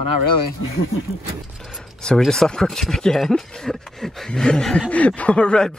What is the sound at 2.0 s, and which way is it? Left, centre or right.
Speech, centre.